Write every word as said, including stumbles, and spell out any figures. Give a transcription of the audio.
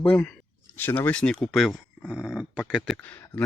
Ще навесні купив е, пакетик.